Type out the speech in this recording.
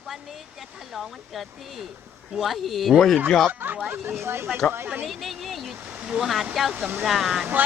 วันนี้จะฉลองวันเกิดที่หัวหิน หัวหินครับ หัวหิน ครับ วันนี้นี่อยู่หาดเจ้าสำราญ